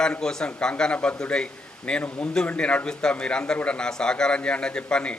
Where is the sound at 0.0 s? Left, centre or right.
Centre.